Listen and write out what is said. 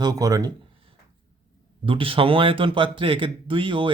করনি। দুটি সম আয়তন পাত্রে 1/2 ও।